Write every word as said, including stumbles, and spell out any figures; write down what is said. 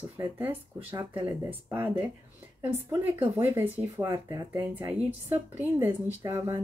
Sufletesc cu șaptele de spade îmi spune că voi veți fi foarte atenți aici să prindeți niște avantaje.